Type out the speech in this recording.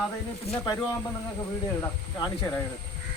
അത് ഇനി പിന്നെ പരുവാകുമ്പോൾ നിങ്ങൾക്ക് വീഡിയോ ഇടാം, കാണിച്ചു തരാം ഇത്.